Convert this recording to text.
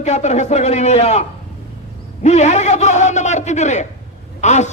ಅಲ್ಪಸಂಖ್ಯಾತರ ಹೆಸರುಗಳಿವೆಯಾ? ನೀವು ಯಾರಿಗೆ ದ್ರೋಹವನ್ನು ಮಾಡ್ತಿದ್ದೀರಿ? ಆ.